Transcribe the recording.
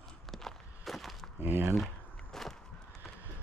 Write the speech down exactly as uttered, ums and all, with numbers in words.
And